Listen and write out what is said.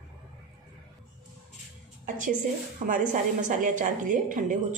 अच्छे से हमारे सारे मसाले अचार के लिए ठंडे हो।